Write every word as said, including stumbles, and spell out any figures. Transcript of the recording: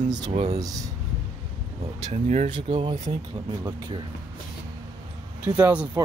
Was about ten years ago, I think. Let me look here. two thousand four.